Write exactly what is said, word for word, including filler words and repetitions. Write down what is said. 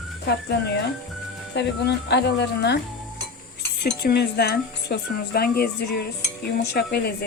Katlanıyor. Tabi bunun aralarına sütümüzden, sosumuzdan gezdiriyoruz. Yumuşak ve lezzetli.